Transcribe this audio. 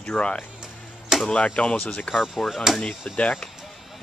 Dry. So it'll act almost as a carport underneath the deck.